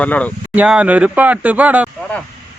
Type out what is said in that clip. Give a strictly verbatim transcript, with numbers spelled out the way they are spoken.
ഞാനൊരു പാട്ട് പാടാം.